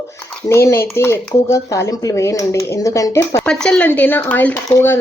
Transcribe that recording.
నేనైతే ఎక్కువగా తాలింపులు వేయనండి, ఎందుకంటే పచ్చళ్ళు అంటేనే ఆయిల్ తక్కువగా.